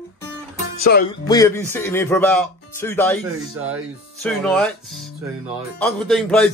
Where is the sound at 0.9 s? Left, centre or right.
Left.